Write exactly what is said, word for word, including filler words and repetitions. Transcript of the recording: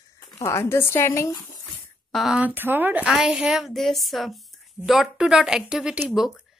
uh, understanding. Uh, third, I have this uh, dot to dot activity book.